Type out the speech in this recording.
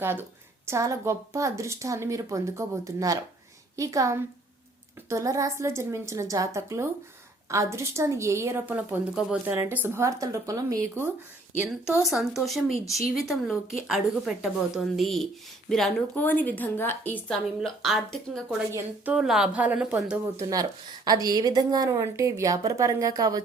కాదు, చాలా గొప్ప అదృష్టాన్ని మీరు పొందుకోబోతున్నారు. ఇక తులరాశిలో జన్మించిన జాతకులు అదృష్టాన్ని ఏ ఏ రూపంలో పొందుకోబోతున్నారంటే శుభవార్తల రూపంలో మీకు ఎంతో సంతోషం మీ జీవితంలోకి అడుగు పెట్టబోతోంది. మీరు అనుకోని విధంగా ఈ సమయంలో ఆర్థికంగా కూడా ఎంతో లాభాలను పొందబోతున్నారు. అది ఏ విధంగాను అంటే వ్యాపారపరంగా కావచ్చు.